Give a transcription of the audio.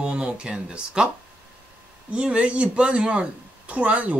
の件ですか？因为一般情况下，突然有。